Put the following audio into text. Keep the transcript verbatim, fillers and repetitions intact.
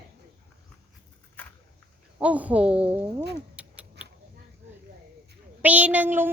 โอ้โห ปีหนึ่งลุง